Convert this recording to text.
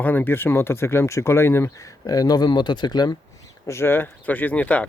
Ukochanym pierwszym motocyklem, czy kolejnym nowym motocyklem, że coś jest nie tak.